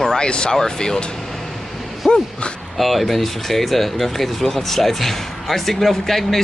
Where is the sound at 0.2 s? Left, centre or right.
Left.